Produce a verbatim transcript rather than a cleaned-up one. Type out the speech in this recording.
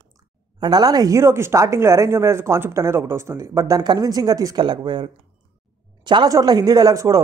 And అలానే హీరోకి స్టార్టింగ్లో arrange marriage concept అనేది ఒకటి వస్తుంది, బట్ దాన్ని కన్విన్సింగ్గా తీసుకెళ్ళలేకపోయారు. చాలా చోట్ల హిందీ డైలాగ్స్ కూడా.